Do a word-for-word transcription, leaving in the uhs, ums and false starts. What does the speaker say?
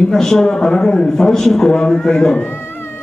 Una sola palabra del falso y cobarde traidor.